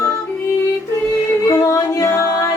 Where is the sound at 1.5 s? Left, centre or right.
Left.